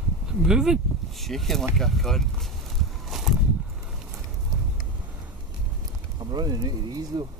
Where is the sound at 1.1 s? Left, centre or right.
Centre.